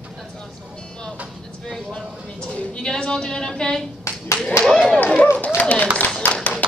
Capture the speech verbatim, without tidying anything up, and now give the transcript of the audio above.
That's awesome. Well, it's very fun for me too. You guys all doing okay? Yeah. Nice.